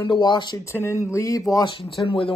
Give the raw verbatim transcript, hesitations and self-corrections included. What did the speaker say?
Into Washington and leave Washington with a